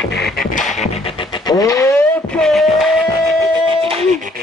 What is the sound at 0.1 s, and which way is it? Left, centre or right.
Music, left.